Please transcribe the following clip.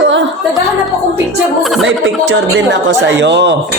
Naghahanap akong picture mo sa May picture din ako sa'yo.